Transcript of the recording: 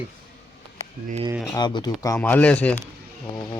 ને આ બધું કામ હાલે છે. તો.